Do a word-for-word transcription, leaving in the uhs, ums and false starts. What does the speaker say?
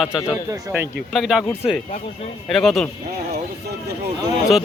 আচ্ছা আচ্ছা, thank you. নাকি ডাক উঠছে? এটা কত?